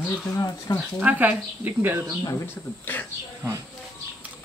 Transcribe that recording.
No, it's gonna fall. Okay, you can get it done. No, we just have to. Right.